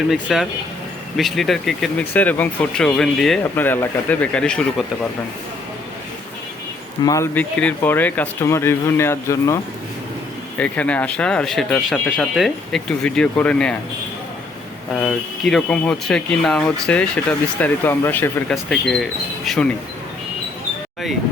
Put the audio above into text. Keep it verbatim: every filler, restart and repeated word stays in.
Mixer, বিশ litre কেকের mixer এবং four tray oven দিয়ে আপনার এলাকাতে বেকারি শুরু করতে পারবেন। মাল বিক্রির পরে কাস্টমার রিভিউ নেওয়ার জন্য এখানে আসা, আর সেটার সাথে সাথে একটু ভিডিও করে নেয়া, কীরকম হচ্ছে কি না হচ্ছে সেটা বিস্তারিত আমরা শেফের কাছ থেকে শুনি। ভাই।